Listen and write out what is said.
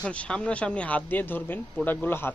সামনাসামনি হাত দিয়ে ধরবেন প্রোডাক্টগুলো হাত।